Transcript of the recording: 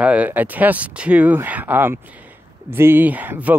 Attest to the